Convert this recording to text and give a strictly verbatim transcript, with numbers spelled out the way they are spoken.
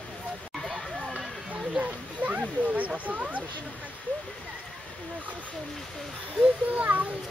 Nein, ich will nicht. Das Wasser dazwischen.